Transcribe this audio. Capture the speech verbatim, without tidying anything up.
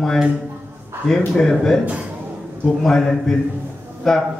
Kumwail ehu tepel, kumwail en pil kak.